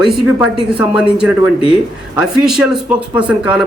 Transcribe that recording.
YCP పార్టీకి సంబంధించినటువంటి official spokes person.